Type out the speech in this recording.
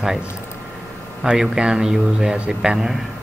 Size, or you can use as a banner.